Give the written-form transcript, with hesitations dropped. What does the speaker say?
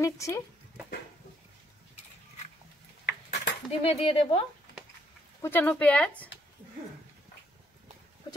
নিচ্ছি। ডিমে দিয়ে দেব কুচানো পেঁয়াজ।